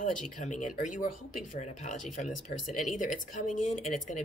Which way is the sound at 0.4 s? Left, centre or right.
Left.